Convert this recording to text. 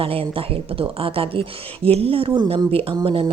ಅಂತ ಹೇಳ್ಬೋದು. ಹಾಗಾಗಿ ಎಲ್ಲರೂ ನಂಬಿ ಅಮ್ಮನನ್ನು.